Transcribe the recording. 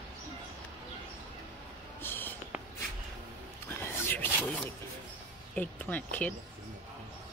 Seriously, like eggplant kid.